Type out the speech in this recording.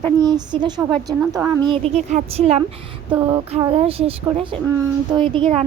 নিয়ে এসেছিলো সবার জন্য, তো আমি এদিকে খাচ্ছিলাম। তো খাওয়া দাওয়া শেষ করে তো এদিকে।